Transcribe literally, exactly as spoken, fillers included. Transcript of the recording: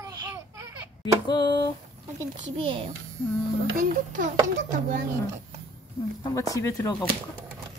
그리고 여긴 집이에요. 음, 펜데타, 펜데타 모양이 음, 한번 집에 들어가 볼까?